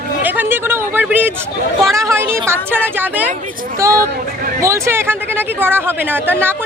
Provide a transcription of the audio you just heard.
এখান দিয়ে কোনো ওভারব্রিজ করা হয়নি, বাচ্চারা যাবে তো বলছে এখান থেকে নাকি করা হবে না। তা না।